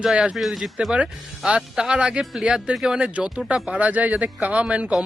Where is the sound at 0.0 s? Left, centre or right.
Centre.